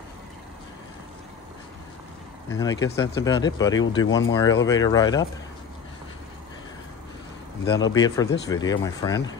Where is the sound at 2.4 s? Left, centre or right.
Centre.